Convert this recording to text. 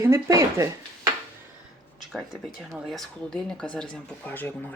Не пити. Чекайте, витягнула я з холодильника, зараз я вам покажу, як воно.